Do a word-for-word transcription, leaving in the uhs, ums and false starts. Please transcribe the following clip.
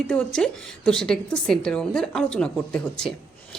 দিতে হচ্ছে, তো সেটা কিন্তু সেন্টারেও আমাদের আলোচনা করতে হচ্ছে।